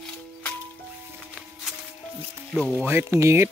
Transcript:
Đổ hết, nghiêng hết.